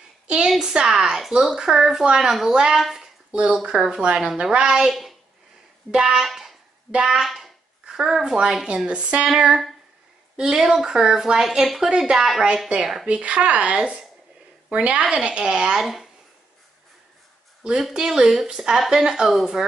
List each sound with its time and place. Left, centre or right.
0.5 s a woman's voice: centre
3.3 s speech: right
7.2 s a sound: centre
7.9 s speech: centre
11.6 s speech: centre
17.8 s speech: centre